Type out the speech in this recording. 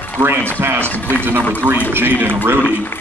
Grant's pass complete to number 3, Jaden Rohde.